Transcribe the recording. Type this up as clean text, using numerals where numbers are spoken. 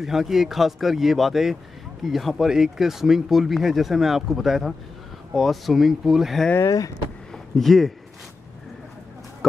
यहाँ की एक खासकर ये बात है कि यहाँ पर एक स्विमिंग पूल भी है, जैसे मैं आपको बताया था, और स्विमिंग पूल है ये।